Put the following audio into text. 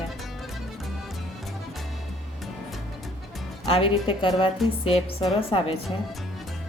આવી રીતે કરવાથી શેપ સરસ આવે છે.